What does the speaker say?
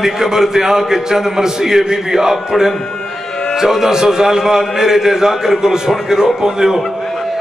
دی قبر تے آ کے چند مرثیے بی بی آپ پڑھن۔ 1400 سال بعد میرے جیہے ذاکر کول سݨ کے رو پوندے ہو۔